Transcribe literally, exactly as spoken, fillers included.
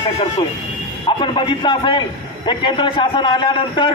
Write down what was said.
करतोय. आपण बघितलं असेल, हे केंद्र शासन आल्यानंतर.